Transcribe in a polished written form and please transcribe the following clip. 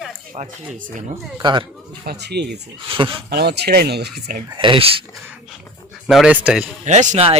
পা ছিঁড়ে গেছে কেন? কার? পা ছিঁড়ে গেছে আর আমার ছেড়াই নজর গেছে। না, ওটা স্টাইল। হ্যাঁ না।